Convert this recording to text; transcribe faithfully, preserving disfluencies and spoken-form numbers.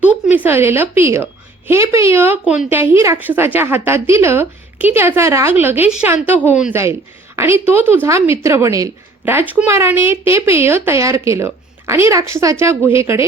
तूप मिसळलेलं पेय. हे पेय कोणत्याही राक्षसाच्या हातात दिलं की त्याचा राग लगेच शांत होऊन जाईल आणि तो तुझा मित्र बनेल. राजकुमाराने ते पेय तयार केलं आणि राक्षसाच्या गुहेकडे.